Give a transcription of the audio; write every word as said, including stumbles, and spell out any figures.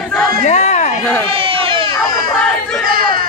Yeah.